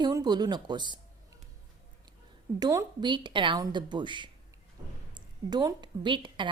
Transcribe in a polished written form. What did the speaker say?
घेऊन बोलू नकोस. Don't beat around the bush. Don't beat.